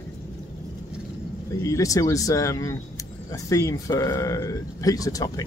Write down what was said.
The litter was a theme for pizza topping.